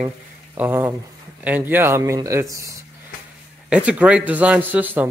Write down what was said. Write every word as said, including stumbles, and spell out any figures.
Um, and yeah, I mean, it's, it's a great design system.